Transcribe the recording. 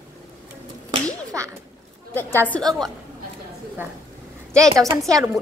Phí phạm. Dạ, trà sữa cô ạ. Vâng. Thế cháu săn sale được một.